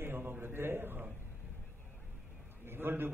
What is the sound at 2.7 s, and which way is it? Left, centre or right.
Speech, right.